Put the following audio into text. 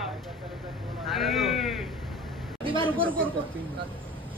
रुको रुको रुको।